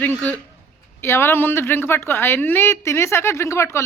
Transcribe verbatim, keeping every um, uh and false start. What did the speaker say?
Drink ఎవరి ముందు drink పట్టుకో, అవన్నీ తినేసాక డ్రింక్ పట్టుకోవాలి.